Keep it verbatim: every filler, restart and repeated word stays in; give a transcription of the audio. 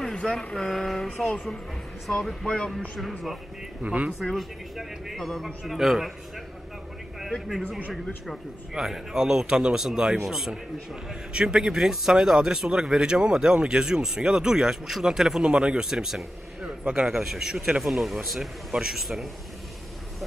O yüzden e, sağ olsun sabit bayağı bir müşterimiz var. Hatırı sayılır kadar müşterimiz Evet. var. Ekmeğimizi bu şekilde çıkartıyoruz. Aynen. Allah utandırmasın daim olsun. İnşallah. Şimdi peki Pirinç Sanayi'de adres olarak vereceğim ama devamlı geziyor musun? Ya da dur ya, şuradan telefon numaranı göstereyim senin. Evet. Bakın arkadaşlar, şu telefon numarası Barış Usta'nın.